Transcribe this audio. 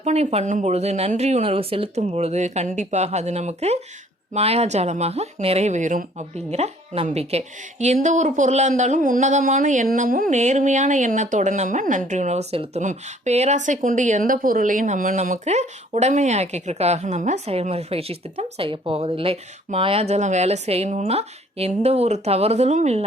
கற்பனை பண்ணும் பொழுது, நன்றி உணர்வு செலுத்தும் பொழுது கண்டிப்பாக அது நமக்கு மாயாஜாலமாக நிறைவேறும் அப்படிங்கிற நம்பிக்கை. எந்த ஒரு பொருளாக இருந்தாலும் உன்னதமான எண்ணமும் நேர்மையான எண்ணத்தோடு நம்ம நன்றி உணர்வு செலுத்தணும். பேராசை கொண்டு எந்த பொருளையும் நம்ம நமக்கு உடைமையாக்கிக்கிறதுக்காக நம்ம செயல்முறை பயிற்சி திட்டம் செய்ய போவதில்லை. மாயாஜாலம் வேலை செய்யணும்னா எந்த ஒரு தவறுதலும் இல்லை.